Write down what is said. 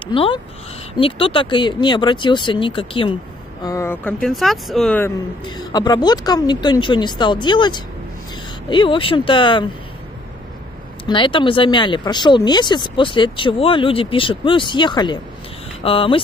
Но никто так и не обратился никаким компенсациям, обработкам, никто ничего не стал делать. И, в общем-то, на этом и замяли. Прошел месяц, после чего люди пишут: мы съехали. Мы